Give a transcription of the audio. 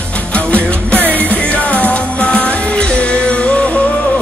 I will make it on my own.